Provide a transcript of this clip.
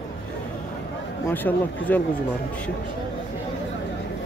Maşallah güzel kuzularmış ya.